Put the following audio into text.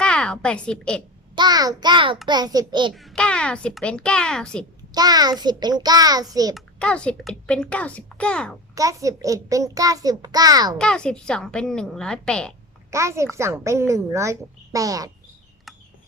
9 81 9 9 81 90เป็น90 90เป็น90 91เป็น99 91เป็น99 92เป็น108 92เป็น108